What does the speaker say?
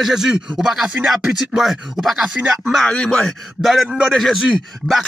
Jésus, ou pa ka fini ak pitit mwen, ou pa ka fini ak mari mwen. Dans le nom de Jésus, back.